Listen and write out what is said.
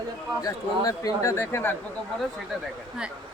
Just ওড়নার প্রিন্টটা দেখেন আর কত বড় সেটা দেখেন। হ্যাঁ।